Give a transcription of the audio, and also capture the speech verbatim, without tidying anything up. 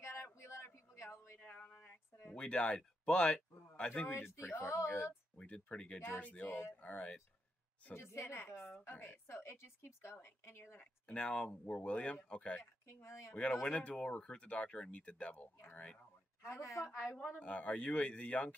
Got our, we let our people get all the way down on accident. We died, but I think we did George the pretty fucking good. Old. We did pretty good, George Yeah, we the Old. did. All right. So Just hit next. Though. Okay, so it just keeps going, and you're the next king. Now um, we're William? Okay. Yeah, King William. Those We gotta win a are- duel, recruit the doctor, and meet the devil. Yeah. All right. Have a fun. I want to. Uh, are you a, the young